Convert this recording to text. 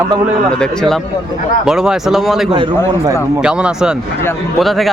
আমরা দেখছিলাম। বড় ভাই, আসসালামু আলাইকুম, কেমন আছেন? কোথা থেকে?